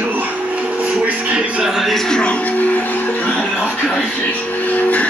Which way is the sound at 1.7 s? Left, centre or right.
Centre.